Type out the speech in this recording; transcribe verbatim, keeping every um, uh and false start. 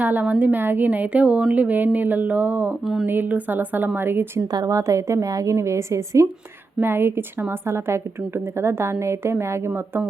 చాలామంది మ్యాగీని అయితే ఓన్లీ వేడి నీళ్ళల్లో నీళ్ళు సలసల మరిగించిన తర్వాత అయితే మ్యాగీని వేసేసి, మ్యాగీకి ఇచ్చిన మసాలా ప్యాకెట్ ఉంటుంది కదా, దాన్ని అయితే మ్యాగీ మొత్తం.